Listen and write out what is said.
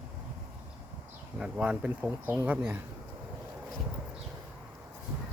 ขนาดหวานเป็นผงๆครับเนี่ย